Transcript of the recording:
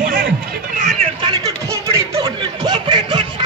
मार साले के खोपड़ी तोड़, खोपड़ी तोड़।